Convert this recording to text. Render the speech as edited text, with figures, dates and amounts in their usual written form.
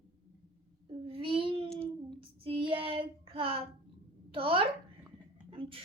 Vindicator.